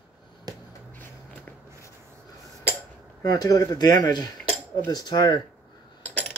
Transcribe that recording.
We're going to take a look at the damage of this tire.